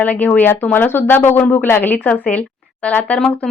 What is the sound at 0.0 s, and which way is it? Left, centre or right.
Speech, left.